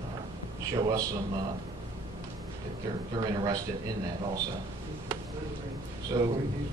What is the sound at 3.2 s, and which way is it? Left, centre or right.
Speech, centre.